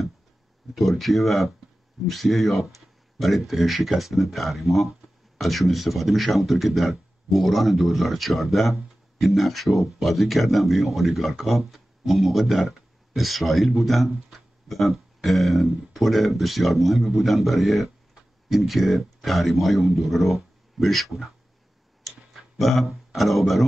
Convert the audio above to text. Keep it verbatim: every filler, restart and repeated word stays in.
ترکیه و روسیه یا برای شکستن تحریم ها ازشون استفاده می‌شه، همونطور که در بحران دو هزار و چهارده این نقش رو بازی کردن و این اولیگارک ها اون موقع در اسرائیل بودن و پل بسیار مهمی بودن برای اینکه تحریم های اون دوره رو بشکنن. و علاوه بر.